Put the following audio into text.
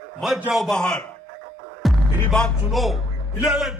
मत जाओ बाहर, मेरी बात सुनो। 11।